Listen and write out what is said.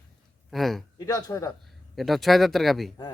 হ্যাঁ। এটা 6 দাঁত। এটা 6 দাঁতের গাভী। হ্যাঁ।